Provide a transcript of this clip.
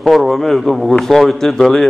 Спорва между богословите дали